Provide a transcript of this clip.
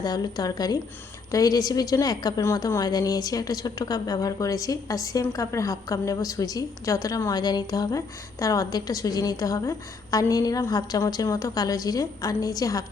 আলুর তরকারি। তো এই রেসিপির জন্য 1 কাপের মতো ময়দা নিয়েছি, একটা ছোট্ট কাপ ব্যবহার করেছি। আর সেম কাপের হাফ কাপ নেব সুজি। যতটা ময়দা নিতে হবে তার অর্ধেকটা সুজি নিতে হবে। আর নিয়ে নিলাম হাফ চামচের মতো কালো জিরে, আর নিয়েছি হাফ